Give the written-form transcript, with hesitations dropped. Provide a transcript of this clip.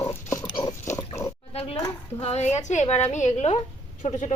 পাতাগুলো ধোয়া হয়ে গেছে, এবার আমি এগুলো ছোট ছোট।